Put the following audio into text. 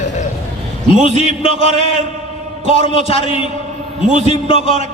মুজিবনগরের কর্মচারী, মুজিবনগর।